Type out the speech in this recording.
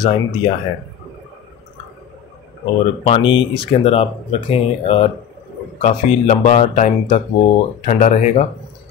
Design दिया है। और पानी इसके अंदर आप रखें, काफ़ी लंबा टाइम तक वो ठंडा रहेगा।